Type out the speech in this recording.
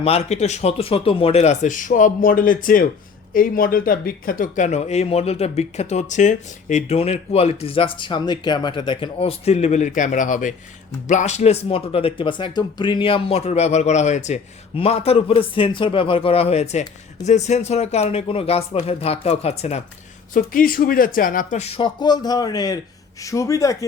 মার্কেটে শত শত মডেল আছে, সব মডেলের চেয়েও এই মডেলটা বিখ্যাত কেন? এই মডেলটা বিখ্যাত হচ্ছে এই ড্রোনের কোয়ালিটি। জাস্ট সামনে ক্যামেরাটা দেখেন, অস্থির লেভেলের ক্যামেরা হবে। ব্রাশলেস মোটরটা দেখতে পাচ্ছেন, একদম প্রিমিয়াম মোটর ব্যবহার করা হয়েছে। মাথার উপরে সেন্সর ব্যবহার করা হয়েছে, যে সেন্সরের কারণে কোনো গাছ পাশে ধাক্কাও খাচ্ছে না। সো কী সুবিধা চান? আপনার সকল ধরনের সুবিধাকে।